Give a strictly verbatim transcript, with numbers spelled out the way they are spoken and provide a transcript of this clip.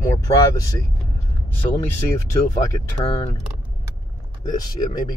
More privacy. So let me see if too if I could turn this, yeah, maybe.